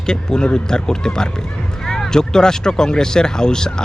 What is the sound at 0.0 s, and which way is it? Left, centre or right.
Speech, centre.